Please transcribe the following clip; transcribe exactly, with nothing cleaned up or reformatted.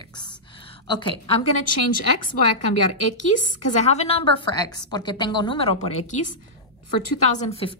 Okay, I'm going to change X. Voy a cambiar X because I have a number for X, porque tengo número por X, for two thousand fifteen.